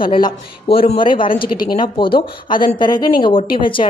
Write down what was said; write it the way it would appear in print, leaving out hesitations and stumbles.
சொல்லலாம். ஒரு முறை வரைஞ்சிக்கிட்டிங்கன்னா போதும். அதன் பிறகு நீங்கள் ஒட்டி வச்ச